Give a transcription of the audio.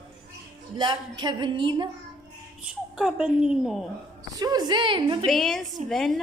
Black Cavanina. شو كابانينو؟ شو زين. فينس.